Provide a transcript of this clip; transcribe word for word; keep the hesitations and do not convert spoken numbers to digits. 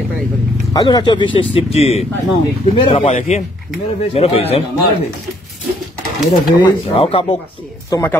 Aí eu já tinha visto esse tipo de Não, primeira vez. trabalho Aqui? Primeira vez. Primeira vez, né? Primeira vez. Primeira vez. Aí o caboclo toma aquela.